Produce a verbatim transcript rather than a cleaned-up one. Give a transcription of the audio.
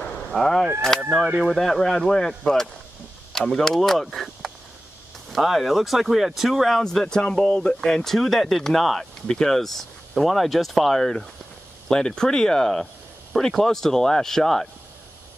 All right, I have no idea where that round went, but I'm gonna go look. All right, it looks like we had two rounds that tumbled and two that did not, because the one I just fired landed pretty, uh, pretty close to the last shot.